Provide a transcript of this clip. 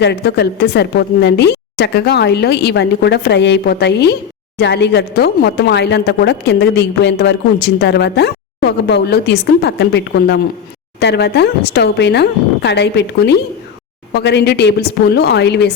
గరిటతో కలిపితే సరిపోతుందండి. చక్కగా ఆయిల్లో ఇవన్నీ కూడా ఫ్రై అయిపోతాయి. జాలీ గరిటతో మొత్తం ఆయిల్ అంతా కూడా కిందకి దిగిపోయేంత వరకు ఉంచిన తర్వాత ఒక బౌల్లో తీసుకుని పక్కన పెట్టుకుందాము. తర్వాత స్టవ్ పైన కడాయి పెట్టుకుని ఒక 2 టేబుల్ స్పూన్లు ఆయిల్.